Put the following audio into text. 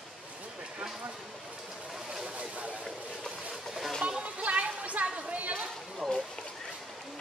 បងថ្លៃមួយ40រៀល។